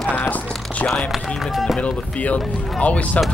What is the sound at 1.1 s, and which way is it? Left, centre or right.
Speech, centre.